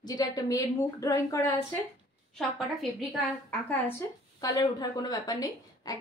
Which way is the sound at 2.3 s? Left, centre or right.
Centre.